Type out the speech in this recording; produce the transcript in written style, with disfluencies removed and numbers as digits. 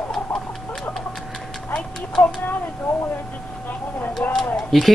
I keep coming out of nowhere just Oh my god. You keep.